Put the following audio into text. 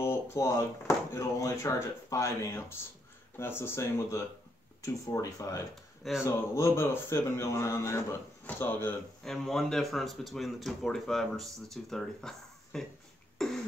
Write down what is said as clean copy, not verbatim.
Volt plug, it'll only charge at 5 amps. And that's the same with the 245. And so a little bit of fibbing going on there, but it's all good. And one difference between the 245 versus the 235.